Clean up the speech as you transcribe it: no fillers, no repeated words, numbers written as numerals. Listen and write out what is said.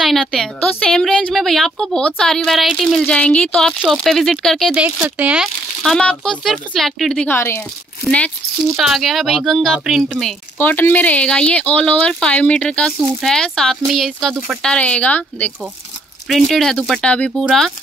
Design आते हैं। तो सेम रेंज में भैया आपको बहुत सारी वैरायटी मिल जाएंगी, तो आप शॉप पे विजिट करके देख सकते हैं। हम आपको सिर्फ सिलेक्टेड दिखा रहे हैं। नेक्स्ट सूट आ गया है भाई गंगा प्रिंट में, कॉटन में रहेगा ये। All over 5 metre का सूट है, साथ में ये इसका दुपट्टा रहेगा। देखो प्रिंटेड है दुपट्टा भी पूरा।